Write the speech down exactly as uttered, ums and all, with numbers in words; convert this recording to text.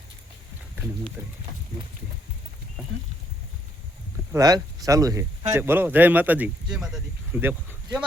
તને મૂતરે મૂર્તિ. લાવ, ચાલુ છે. બોલો, જય માતાજી. જય માતાજી. દેખો. જય.